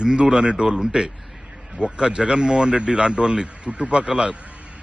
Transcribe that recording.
హిందువులు అనేటోళ్ళు ఉంటే ఒక్క జగన్మోహన్ రెడ్డి లాంటి వాళ్ళని చుట్టుపక్కల.